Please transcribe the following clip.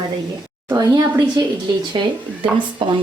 દઈએ. તો અહીંયા આપણી જે ઇડલી છે એકદમ સ્પોન્જી.